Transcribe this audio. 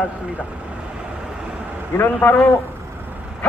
않습니다. 이는 바로.